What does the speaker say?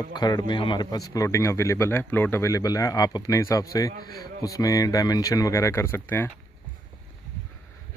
खरड़ में हमारे पास plotting available है, प्लॉट अवेलेबल है। आप अपने हिसाब से उसमें डायमेंशन वगैरह कर सकते हैं।